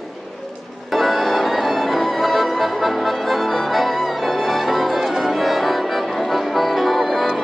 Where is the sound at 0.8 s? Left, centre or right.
Centre.